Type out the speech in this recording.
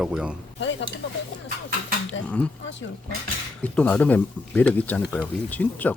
고요. 바닥에 다 끝나 꼼꼼히 숨어줄 텐데. 음. 아쉬울걸. 이 또 나름의 매력 있지 않을까요? 이게 진짜.